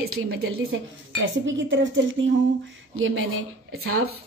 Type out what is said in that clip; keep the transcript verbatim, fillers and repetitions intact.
इसलिए मैं जल्दी से रेसिपी की तरफ चलती हूँ। ये मैंने साफ़।